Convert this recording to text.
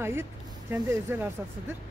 Ait kendi özel arsasıdır.